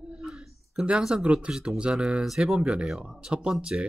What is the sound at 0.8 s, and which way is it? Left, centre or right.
Speech, centre.